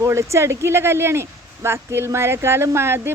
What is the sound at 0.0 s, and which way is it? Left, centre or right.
A woman's voice, right.